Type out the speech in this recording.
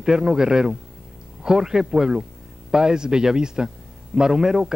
Eterno Guerrero, Jorge Pueblo, Páez Bellavista, Maromero.